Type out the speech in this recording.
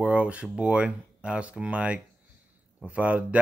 World, it's your boy, Oscar Mike. Without a doubt.